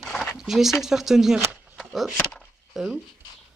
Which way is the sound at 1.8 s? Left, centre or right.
Centre.